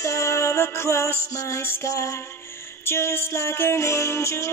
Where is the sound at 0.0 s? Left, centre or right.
Left.